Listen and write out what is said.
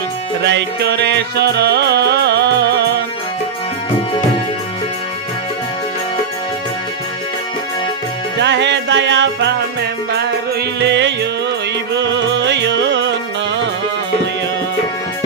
রাইক্কো রে শরণ। Zaheda afa membar óile óibo unnoyon.